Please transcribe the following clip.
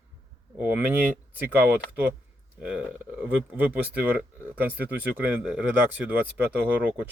О, мені цікаво, от хто випустив Конституцію України редакцію 25-го року.